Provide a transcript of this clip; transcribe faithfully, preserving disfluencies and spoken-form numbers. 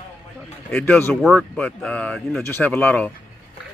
It does the work, but uh, you know, just have a lot of.